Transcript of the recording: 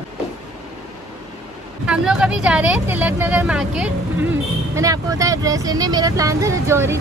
हम लोग अभी जा रहे हैं तिलक नगर मार्केट। मैंने आपको बताया ड्रेस लेने, मेरा प्लान था रजौरी।